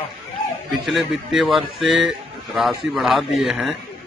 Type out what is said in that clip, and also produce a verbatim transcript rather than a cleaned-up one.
पिछले वित्तीय वर्ष से राशि बढ़ा दिए हैं।